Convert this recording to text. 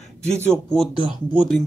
Видео под бодренький.